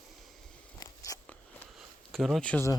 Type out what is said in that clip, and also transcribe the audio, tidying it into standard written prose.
Короче,